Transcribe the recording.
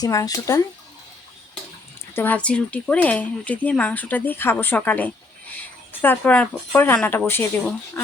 মাংসটা। তো ভাবছি রুটি করে, রুটি দিয়ে মাংসটা দিয়ে খাবো সকালে, তারপর পরে রান্নাটা বসিয়ে দেবো।